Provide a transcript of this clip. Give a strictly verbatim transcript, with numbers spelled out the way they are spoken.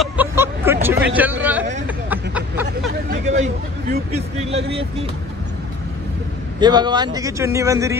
कुछ भी चल रहा है। ठीक है भाई, ट्यूब की स्क्रीन लग रही है इसकी। ये भगवान जी की चुन्नी बंध रही।